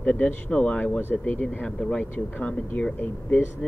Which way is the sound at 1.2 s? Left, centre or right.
Left.